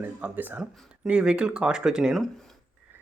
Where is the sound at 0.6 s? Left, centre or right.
Centre.